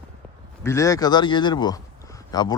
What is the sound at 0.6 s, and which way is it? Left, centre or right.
Speech, centre.